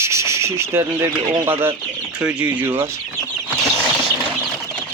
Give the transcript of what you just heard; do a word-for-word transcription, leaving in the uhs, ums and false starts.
İşlerinde bir on kadar köy civcivi var.